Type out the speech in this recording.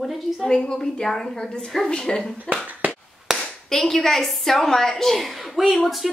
What did you say? Link will be down in her description. Thank you guys so much. Wait, let's do